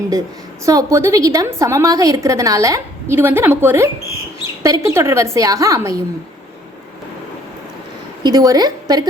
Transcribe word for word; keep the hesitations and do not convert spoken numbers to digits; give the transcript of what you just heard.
ரெண்டு. ஸோ பொது விகிதம் சமமாக இருக்கிறதுனால இது வந்து நமக்கு ஒரு பெருக்கு தொடர் வரிசையாக அமையும். இது ஒரு பெருக்கு.